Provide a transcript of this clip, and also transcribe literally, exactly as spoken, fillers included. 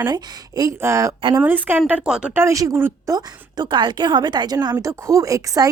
জানোই এই অ্যানোমালি স্ক্যানটার কতটা বেশি গুরুত্ব। তো কালকে হবে, তাই জন্য আমি তো খুব এক্সাইটেড।